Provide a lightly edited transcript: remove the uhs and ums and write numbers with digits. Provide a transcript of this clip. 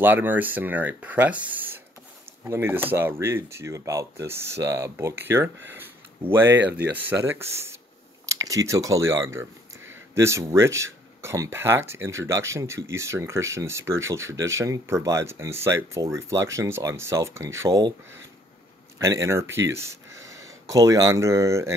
Vladimir Seminary Press. Let me just read to you about this book here. Way of the Ascetics, Tito Colliander. This rich, compact introduction to Eastern Christian spiritual tradition provides insightful reflections on self-control and inner peace. Colliander